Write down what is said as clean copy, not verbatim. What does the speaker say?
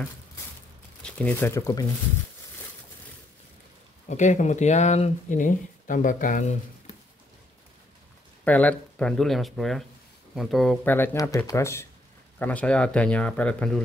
Segini sudah cukup ini. Oke, kemudian ini tambahkan pelet bandul ya Mas Bro ya. Untuk peletnya bebas, karena saya adanya pelet bandul.